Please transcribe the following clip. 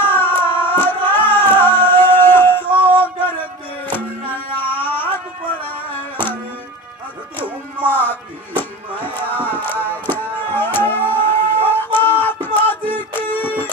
चौगरदे आग बळे, धुम्मा भी मैं आ गया। बाबा जी की।